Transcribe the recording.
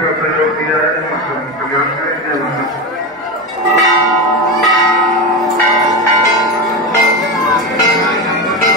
सहयोग दिया है, माता कल्याण करें। जय माता।